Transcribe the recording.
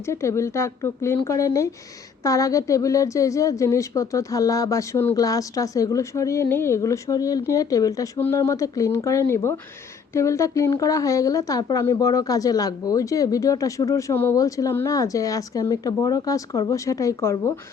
যে টেবিলটা একটু ক্লিন করে নেই, তার আগে টেবিলের যে যে জিনিসপত্র, থালা বাসন, গ্লাস টাস এগুলো সরিয়ে নিই। এগুলো সরিয়ে নিয়ে টেবিলটা সুন্দর মতো ক্লিন করে নিব। টেবিলটা ক্লিন করা হয়ে গেলে তারপর আমি বড় কাজে লাগবো। ওই যে ভিডিওটা শুরুর সময় বলছিলাম না যে আজকে আমি একটা বড় কাজ করব, সেটাই করব।